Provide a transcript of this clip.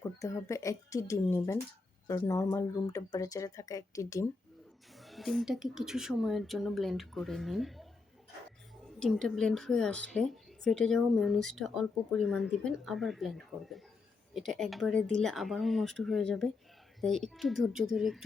করতে হবে। একটি ডিম নেবেন, নর্মাল রুম টেম্পারেচারে থাকা একটি ডিম। ডিমটাকে কিছু সময়ের জন্য ব্লেন্ড করে নিন। ডিমটা ব্লেন্ড হয়ে আসলে ফেটে যাওয়া মেয়োনিজটা অল্প পরিমাণ দিবেন, আবার ব্লেন্ড করবেন। এটা একবারে দিলে আবারও নষ্ট হয়ে যাবে, তাই একটু ধৈর্য ধরে একটু।